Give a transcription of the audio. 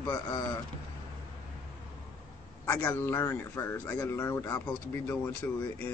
But I gotta learn it first. I gotta learn what I'm supposed to be doing to it.